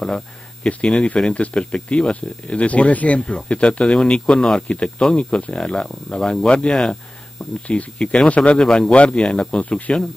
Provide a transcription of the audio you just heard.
palabra, que tiene diferentes perspectivas. Es decir, por ejemplo, se trata de un ícono arquitectónico, o sea, la vanguardia, si queremos hablar de vanguardia en la construcción,